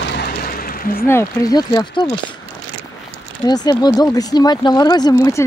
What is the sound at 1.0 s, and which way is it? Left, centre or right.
Speech, centre.